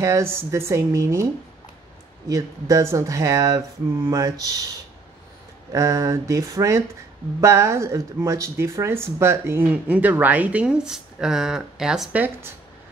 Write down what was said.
Has the same meaning. It doesn't have much difference, but in the writings aspect.